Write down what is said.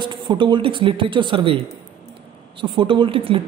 Photovoltaics literature survey. So photovoltaics